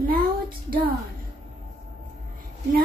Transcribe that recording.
Now it's done. Now.